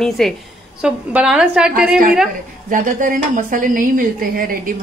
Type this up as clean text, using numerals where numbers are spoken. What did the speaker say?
से। सो बनाना स्टार्ट करें मीरा। ज़्यादातर है ना मसाले नहीं मिलते हैं रेडी।